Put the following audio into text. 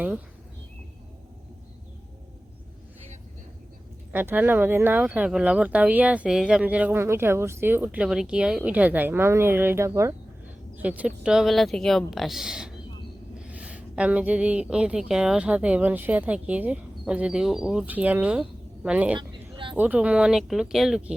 আর ঠান্ডার মধ্যে না উঠায় পড়লে আবার তাও ইয়ে আছে যে আমি যেরকম উঠা পড়ছি, উঠলে পরে কি হয়, উঠা যায়। মামনির এটা পর সে ছোট্টবেলা থেকে অভ্যাস। আমি যদি এ থেকে ওর সাথে মানে শুয়ে থাকি, ও যদি উঠি আমি মানে উঠবো অনেক লুকিয়ে লুকিয়ে।